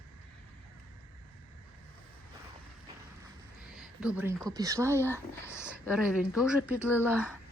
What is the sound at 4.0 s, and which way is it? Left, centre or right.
A woman's voice, centre.